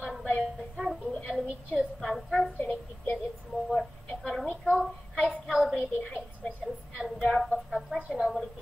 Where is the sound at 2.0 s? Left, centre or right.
Centre.